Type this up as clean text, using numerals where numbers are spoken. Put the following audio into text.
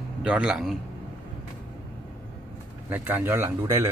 ย้อนหลัง รายการย้อนหลังดูได้เลย